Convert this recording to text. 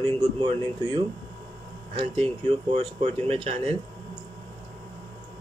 Good morning to you, and thank you for supporting my channel.